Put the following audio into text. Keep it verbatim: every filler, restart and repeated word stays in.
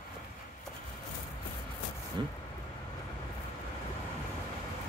ん？